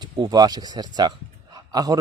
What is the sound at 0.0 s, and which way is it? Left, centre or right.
A man's voice, centre.